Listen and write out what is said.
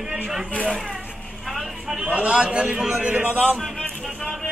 বাদাম।